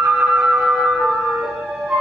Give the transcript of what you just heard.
(no speech)